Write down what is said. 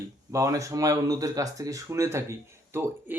বা অনেক সময় অন্যদের কাছ থেকে শুনে থাকি। তো।